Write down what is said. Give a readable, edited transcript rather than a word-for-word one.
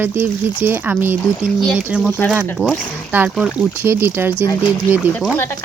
দিয়ে ভিজে আমি 2-3 মিনিটের মতো রাখবো, তারপর উঠিয়ে ডিটারজেন্ট দিয়ে ধুয়ে দেব।